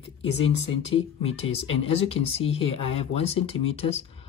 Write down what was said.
Is in centimeters, and as you can see here, I have 1 centimeters.